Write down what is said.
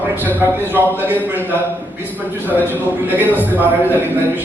क्षेत्रातले जॉब लगेच मिळतात. 20-25 हजाराची नोकरी लगेच असते 12वी झाली, ग्रॅज्युएशन.